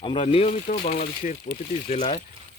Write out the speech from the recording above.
আমরা নিয়মিত বাংলাদেশের প্রতিটি জেলায়